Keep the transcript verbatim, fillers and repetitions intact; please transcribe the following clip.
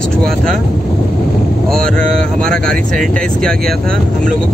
हुआ था और हमारा गाड़ी सैनिटाइज किया गया था। हम लोगों।